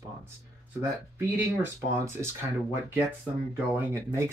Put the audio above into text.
So that feeding response is kind of what gets them going. It makes